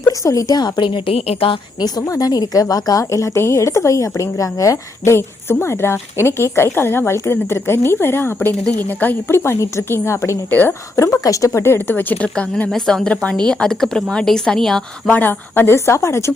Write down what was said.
இப்படி சொல்லிட்டு அப்படின்னுட்டு, ஏக்கா நீ சும்மா தானே இருக்க, வாக்கா எல்லாத்தையும் எடுத்து வை அப்படிங்கிறாங்க. டேய் சும்மா இருடா, எனக்கு கை காலெல்லாம் வலிக்குதுன்னு இருக்க, நீ வேற அப்படின்னது என்னக்கா இப்படி பண்ணிட்டு இருக்கீங்க அப்படின்னுட்டு ரொம்ப கஷ்டப்பட்டு எடுத்து வச்சிட்டு இருக்காங்க நம்ம சவுந்தரபாண்டி. அதுக்கப்புறமா டேய் சனியா வாடா வந்து சாப்பாடாச்சும்.